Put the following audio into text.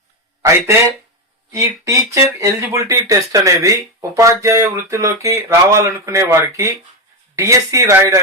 అయితే ఈ teacher eligibility test అనేది ఉపాధ్యాయ వృత్తిలోకి రావాలనుకునే వారికి డిఎస్సి రాయడానికి.